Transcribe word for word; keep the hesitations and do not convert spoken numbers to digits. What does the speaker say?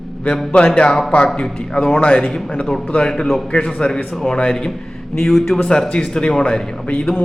Web and app activity അത് on ആയിരിക്കും. അതിന്റെ തൊട്ട് താഴെ location service on ആയിരിക്കും. ഇനി YouTube search history on ആയിരിക്കും. അപ്പോൾ ഇത്.